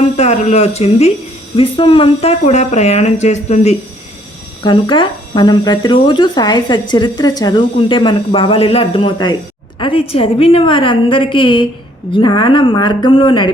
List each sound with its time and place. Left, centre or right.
0.2 s speech: left